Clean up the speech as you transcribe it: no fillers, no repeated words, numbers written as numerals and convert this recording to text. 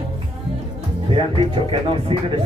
Te han dicho que no sirves.